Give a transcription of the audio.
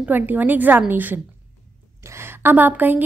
21 examination. अब आप कहेंगे।